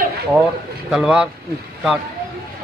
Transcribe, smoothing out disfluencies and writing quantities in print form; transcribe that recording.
और तलवार का।